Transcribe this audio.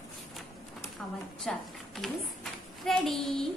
Our truck is ready.